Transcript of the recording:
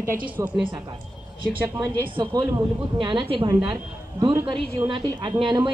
त्याची स्वप्ने साकार. शिक्षक म्हणजे सखोल मूलभूत ज्ञानाचे भांडार, दूर करी जीवनातील अज्ञानमय.